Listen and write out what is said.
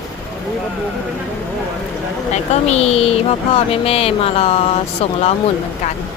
แต่ก็มีพ่อๆแม่ๆมารอส่งล้อหมุนเหมือนกัน